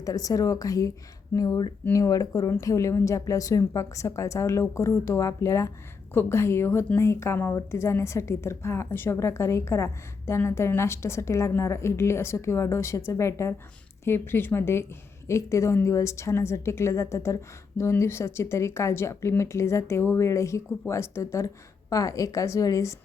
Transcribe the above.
तर सर्व काही निवड निवड करून ठेवले म्हणजे आपला स्वयंपाक सकाळचा लवकर होतो, आपल्याला खूप घाई होत नाही कामावरती जाण्यासाठी. तर पहा, अशा प्रकारे करा. त्यानंतर नाश्त्यासाठी लागणारा इडली असो किंवा डोश्याचं बॅटर हे फ्रीजमध्ये 1 ते 2 दिवस छान असं टिकलं जातं. तर 2 दिवसाची तरी काळजी आपली मिटली जाते व वेळही खूप वाचतो. तर पहा, एकाच वेळेस.